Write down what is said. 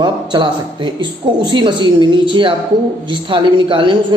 आप चला सकते हैं। इसको उसी मशीन में नीचे आपको जिस थाली में निकालने हैं उसमें।